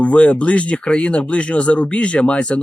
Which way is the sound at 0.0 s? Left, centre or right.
Left.